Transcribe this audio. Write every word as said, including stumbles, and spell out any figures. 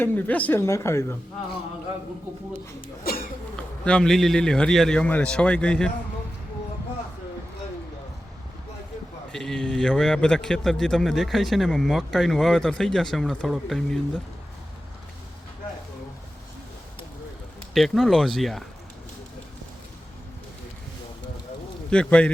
એમની સ્પેશિયલ નખાવી દઉં. હા હા હા, ગુટકો પૂરો થઈ ગયો. આમ લીલી લીલી હરિયાળી અમારે છવાઈ ગઈ છે. એ હવે આ બધા ખેતર જે તમને દેખાય છે ને, એમાં મકાઈનું વાવેતર થઈ જશે હમણાં થોડોક ટાઈમની અંદર. ટેકનોલોજી આ એક ભાઈ.